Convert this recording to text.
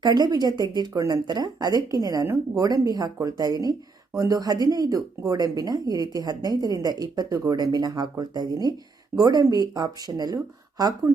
ಕಡಲೆಬೀಜ ತೆಗೆದಿಟ್ಕೊಂಡ ನಂತರ ಅದಕ್ಕೇ ನಾನು ಗೋಡಂಬಿ ಹಾಕ್ಕೊಳ್ತಾ ಇದ್ದೀನಿ. ಒಂದು 15 ಗೋಡಂಬಿನ ಈ ರೀತಿ 15ರಿಂದ 20 ಗೋಡಂಬಿನ ಹಾಕ್ಕೊಳ್ತಾ ಇದ್ದೀನಿ. ಗೋಡಂಬಿ ಆಪ್ಷನಲ್ಲು, ಹಾಕ್ಕೊಂಡು.